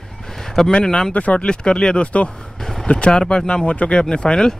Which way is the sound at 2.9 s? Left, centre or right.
Left.